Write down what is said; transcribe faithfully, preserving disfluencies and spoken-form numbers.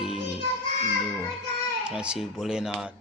જુઓ, આ શિવ ભોલેનાથ.